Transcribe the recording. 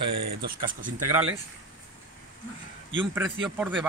Dos cascos integrales y un precio por debajo.